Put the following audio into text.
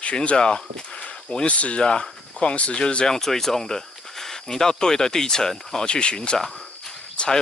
寻找文石啊、矿石就是这样追踪的。你到对的地层哦去寻找，才。